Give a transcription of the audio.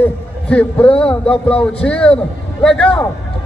Vibrando, aplaudindo. Legal?